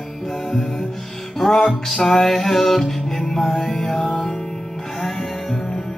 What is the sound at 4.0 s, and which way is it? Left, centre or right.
Music, centre.